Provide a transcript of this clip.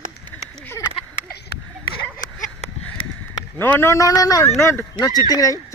No, no, no, no, no, no, no cheating ନାଇଁ।